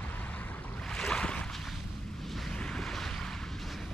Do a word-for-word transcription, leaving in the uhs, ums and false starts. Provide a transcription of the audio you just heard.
(no speech)